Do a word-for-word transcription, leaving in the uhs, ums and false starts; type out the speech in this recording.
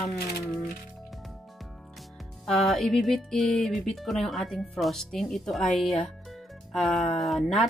Um, uh, ibibit, ibibit ko na yung ating frosting. Ito ay uh, nut.